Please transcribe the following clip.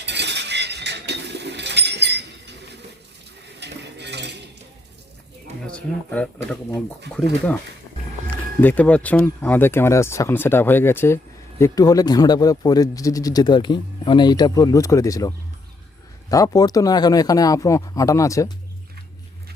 ঠিক আছে, আর ওটা ঘুরিব তো। দেখতে পাচ্ছেন আমাদের ক্যামেরা এখন সেট আপ হয়ে গেছে। একটু হলে ক্যামেরা পুরো পরে যেত আর কি, মানে এইটা পুরো লুজ করে দিয়েছিল, তাও পড়তো না, এখন এখানে আপনার আটানা আছে।